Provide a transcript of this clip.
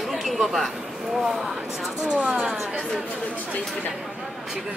구름 낀 거 봐. 우와, 진짜. 우와. 진짜 이쁘다. 지금.